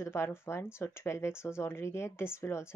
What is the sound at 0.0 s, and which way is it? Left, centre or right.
Speech, left.